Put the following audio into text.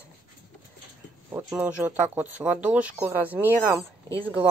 Вот мы уже вот так вот с ладошку размером и.